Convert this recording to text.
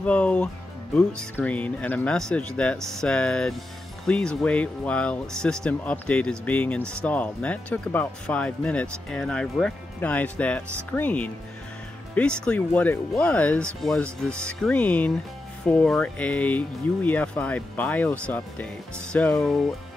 Boot screen and a message that said, please wait while system update is being installed. And that took about 5 minutes, and I recognized that screen. Basically what it was, was the screen for a UEFI BIOS update. So